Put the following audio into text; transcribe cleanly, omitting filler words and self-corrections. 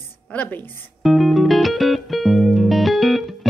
Parabéns.